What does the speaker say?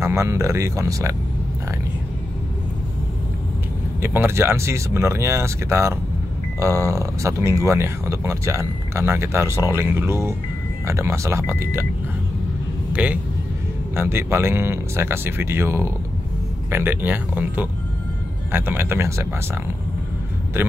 Aman dari konslet. Nah, ini pengerjaan sih sebenarnya sekitar satu mingguan ya untuk pengerjaan, karena kita harus rolling dulu ada masalah apa tidak. Oke, nanti paling saya kasih video pendeknya untuk item-item yang saya pasang. Terima